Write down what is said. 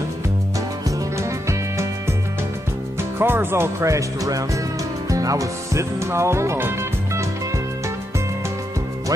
Cars all crashed around me, and I was sitting all alone.